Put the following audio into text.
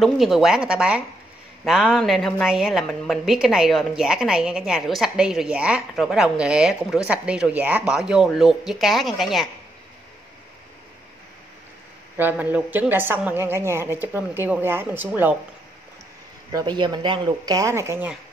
Đúng như người quán người ta bán. Đó, nên hôm nay là mình biết cái này rồi, mình giả cái này nha cả nhà, rửa sạch đi rồi giả, rồi bắt đầu nghệ cũng rửa sạch đi rồi giả, bỏ vô luộc với cá nha cả nhà. Rồi mình luộc trứng đã xong rồi nha cả nhà, để chút nữa mình kêu con gái mình xuống lột. Rồi bây giờ mình đang luộc cá này cả nhà.